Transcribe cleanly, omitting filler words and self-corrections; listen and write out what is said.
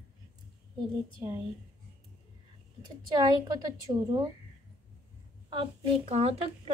ये ले चाय। अच्छा चाय को तो छोड़ो, आपने कहाँ तक?